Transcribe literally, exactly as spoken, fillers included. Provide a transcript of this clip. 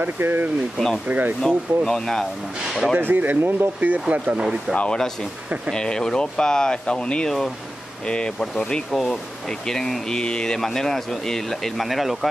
Ni con no, entrega de cupos. no, No, nada, no. Por Es decir, el mundo pide plátano ahorita. Ahora sí. Eh, Europa, Estados Unidos, eh, Puerto Rico, eh, quieren, y de manera, y de manera local.